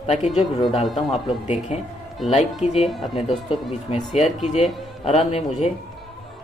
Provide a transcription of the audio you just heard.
ताकि जो वीडियो डालता हूँ आप लोग देखें, लाइक कीजिए, अपने दोस्तों के बीच में शेयर कीजिए और अंत में मुझे।